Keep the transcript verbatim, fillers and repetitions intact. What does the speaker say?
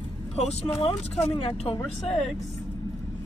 Post Malone's coming October sixth.